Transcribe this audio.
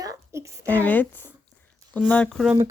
İkisi de Evet. Bunlar Kuromi.